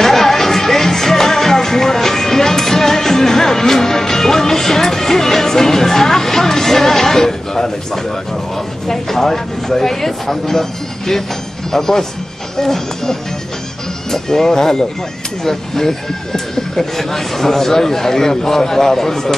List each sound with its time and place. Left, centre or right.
0.0 s music: centre
8.8 s speech: centre